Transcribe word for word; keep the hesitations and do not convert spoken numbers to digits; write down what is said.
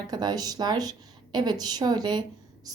Arkadaşlar. Evet, şöyle.